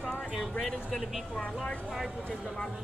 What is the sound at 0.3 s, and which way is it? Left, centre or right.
Speech, centre.